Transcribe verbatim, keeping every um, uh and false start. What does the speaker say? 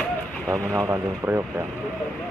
Terminal Tanjung Priok ya.